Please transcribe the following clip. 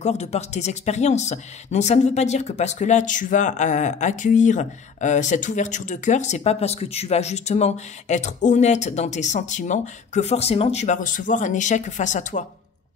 De par tes expériences. Donc ça ne veut pas dire que parce que là tu vas accueillir cette ouverture de cœur, c'est pas parce que tu vas justement être honnête dans tes sentiments que forcément tu vas recevoir un échec face à toi.